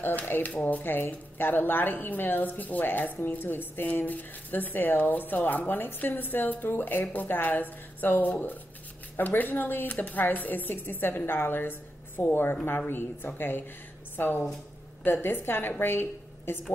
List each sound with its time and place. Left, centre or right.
0.0 s a woman's voice: left